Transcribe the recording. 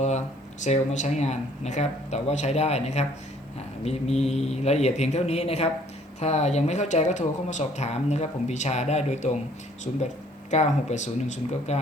เซลล์มาใช้งานนะครับ แต่ว่าใช้ได้นะครับ มีรายละเอียดเพียงเท่านี้นะครับ ถ้ายังไม่เข้าใจก็โทรเข้ามาสอบถามนะครับ ผมปีชาได้โดยตรง 0896801099